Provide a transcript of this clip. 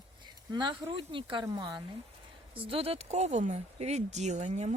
Нагрудні кармани з додатковими відділеннями.